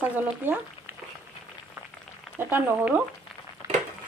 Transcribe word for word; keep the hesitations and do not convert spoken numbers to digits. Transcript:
জলকীয়া, এটা নহৰু।